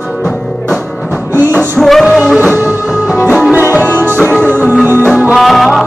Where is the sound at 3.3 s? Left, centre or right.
Right.